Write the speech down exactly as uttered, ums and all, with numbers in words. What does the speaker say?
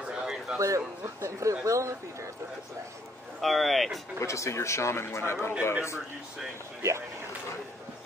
But it, but it will in the future. All right. But you see, your shaman went up on both. Yeah.